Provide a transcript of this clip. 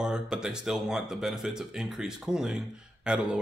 but they still want the benefits of increased cooling at a lower